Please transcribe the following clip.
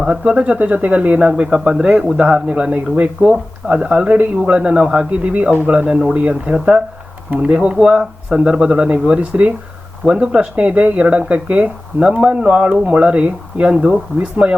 ಮಹತ್ವದ ಜೊತೆ ಜೊತೆಗಲ್ಲಿ ಏನಾಗಬೇಕಪ್ಪ ಅಂದರೆ ಉದಾಹರಣೆಗಳನ್ನು ಇರಬೇಕು. ಅದು ಆಲ್ರೆಡಿ ಇವುಗಳನ್ನು ನಾವು ಹಾಕಿದ್ದೀವಿ, ಅವುಗಳನ್ನು ನೋಡಿ ಅಂತ ಹೇಳ್ತಾ ಮುಂದೆ ಹೋಗುವ ಸಂದರ್ಭದೊಡನೆ ವಿವರಿಸಿರಿ. ಒಂದು ಪ್ರಶ್ನೆ ಇದೆ 2 ಅಂಕಕ್ಕೆ. ನಮ್ಮನ್ನಾಳು ಮೊಳರೆ ಎಂದು ವಿಸ್ಮಯ.